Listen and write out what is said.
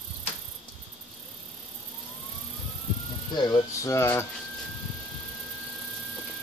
Okay, let's